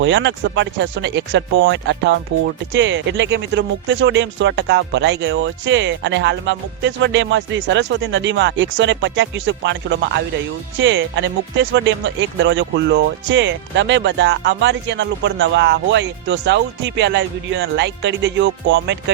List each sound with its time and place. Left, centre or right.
0.0 s speech: right